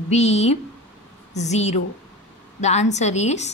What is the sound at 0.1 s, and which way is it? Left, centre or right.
A woman's voice, centre.